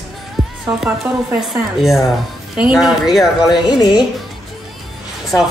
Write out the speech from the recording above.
Salvator rufescens. Iya. Yang ini. Nah, iya, kalau yang ini.